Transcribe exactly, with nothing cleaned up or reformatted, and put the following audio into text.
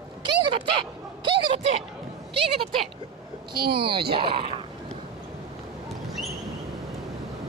キングだってキングだってキングだってキングじゃ。